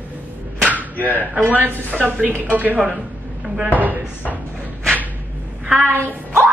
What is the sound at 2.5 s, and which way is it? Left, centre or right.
Speech, right.